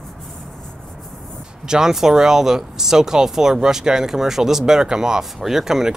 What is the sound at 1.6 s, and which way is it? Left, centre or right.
Speech, centre.